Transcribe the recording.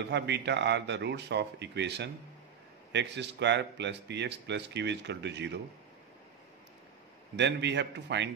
Alpha beta are the roots of equation x square plus px plus q is equal to 0. Then we have to find